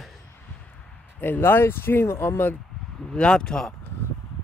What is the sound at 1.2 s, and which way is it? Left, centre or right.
Speech, left.